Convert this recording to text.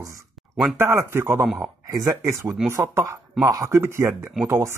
وانتعلت في قدمها حذاء أسود مسطح مع حقيبة يد متوسطة.